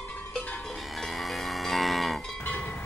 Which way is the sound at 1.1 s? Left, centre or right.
Centre.